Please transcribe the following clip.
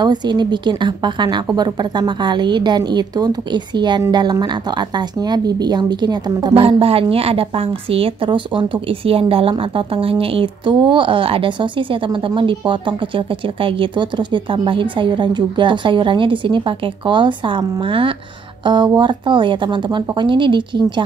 Tahu sih ini bikin apa karena aku baru pertama kali. Dan itu untuk isian daleman atau atasnya bibi yang bikin ya teman-teman. Bahan-bahannya ada pangsit, terus untuk isian dalam atau tengahnya itu ada sosis ya teman-teman, dipotong kecil-kecil kayak gitu, terus ditambahin sayuran juga. Untuk sayurannya di sini pakai kol sama wortel ya teman-teman. Pokoknya ini dicincang.